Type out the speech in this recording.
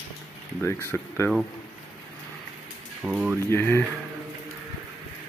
देख सकते हो। और ये है।